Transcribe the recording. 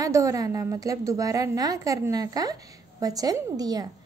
दोहराना मतलब दोबारा ना करना का वचन दिया।